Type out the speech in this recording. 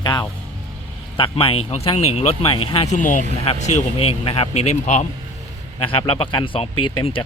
9 ตักใหม่ของช่างเหน่งรถใหม่ 5 ชั่วโมงนะครับ ชื่อผมเองนะครับ มีเล่มพร้อม นะครับรับประกัน 2 ปีเต็มจาก